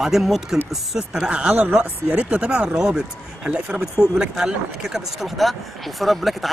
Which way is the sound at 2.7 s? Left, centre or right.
Centre.